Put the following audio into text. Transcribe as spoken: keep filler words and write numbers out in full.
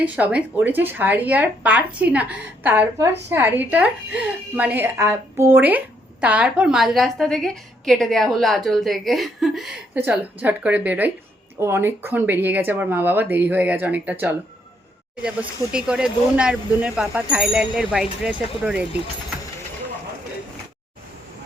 সমেত পরেছে শাড়ি, আর পারছি না। তারপর শাড়িটার মানে পরে তারপর মাঝ রাস্তা থেকে কেটে দেওয়া হলো আঁচল থেকে। তো চলো ঝট করে বেরোই, ও অনেকক্ষণ বেরিয়ে গেছে আমার মা বাবা, দেরি হয়ে গেছে অনেকটা। চলো যাবো স্কুটি করে। দুন আর দুনের পাপা থাইল্যান্ডের হোয়াইট ড্রেসে পুরো রেডি।